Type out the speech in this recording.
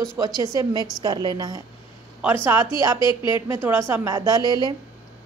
उसको अच्छे से मिक्स कर लेना है। और साथ ही आप एक प्लेट में थोड़ा सा मैदा ले लें।